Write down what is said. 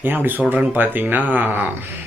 ஏன் அப்படி சொல்கிறேன்னு பார்த்தீங்கன்னா,